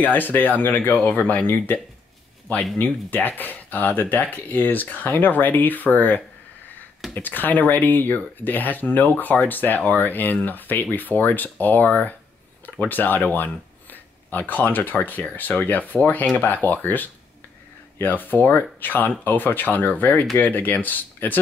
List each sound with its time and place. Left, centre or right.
0.0 s speech: left
2.8 s speech: left